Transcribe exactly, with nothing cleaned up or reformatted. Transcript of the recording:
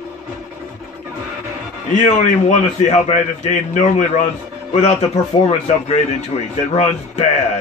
You don't even want to see how bad this game normally runs without the performance upgrade and tweaks. It runs bad.